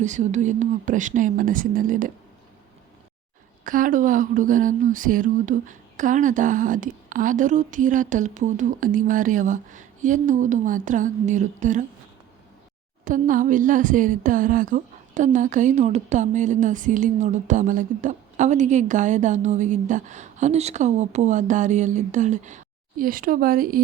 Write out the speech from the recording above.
ಎದುರಿಸುವುದು ಎನ್ನುವ ಪ್ರಶ್ನೆ ಮನಸ್ಸಿನಲ್ಲಿದೆ. ಕಾಡುವ ಹುಡುಗನನ್ನು ಸೇರುವುದು ಕಾಣದ ಹಾದಿ. ಆದರೂ ತೀರ ತಲುಪುವುದು ಅನಿವಾರ್ಯವಾ ಎನ್ನುವುದು ಮಾತ್ರ ನಿರುತ್ತರ. ತನ್ನ ವಿಲ್ಲಾ ಸೇರಿದ್ದ ರಾಘವ್ ತನ್ನ ಕೈ ನೋಡುತ್ತಾ ಮೇಲಿನ ಸೀಲಿಂಗ್ ನೋಡುತ್ತಾ ಮಲಗಿದ್ದ. ಅವನಿಗೆ ಗಾಯದ ನೋವಿಗಿಂತ ಅನುಷ್ಕಾ ಒಪ್ಪುವ ದಾರಿಯಲ್ಲಿದ್ದಾಳೆ. ಎಷ್ಟೋ ಬಾರಿ.